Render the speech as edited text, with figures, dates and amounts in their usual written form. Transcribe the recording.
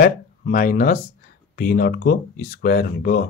Minus भी नटको square हुने भयो।